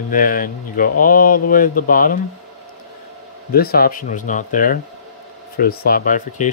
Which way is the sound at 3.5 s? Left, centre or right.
Left.